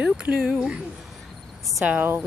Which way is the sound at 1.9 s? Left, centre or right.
Right.